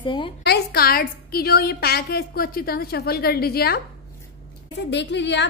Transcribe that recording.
इस कार्ड्स की जो ये पैक है इसको अच्छी तरह से शफल कर लीजिए आप, इसे देख लीजिए आप।